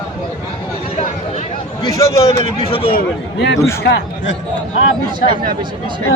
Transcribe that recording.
20 দেবে, 20 দেবে। 20 খা। হ্যাঁ, 20 খা।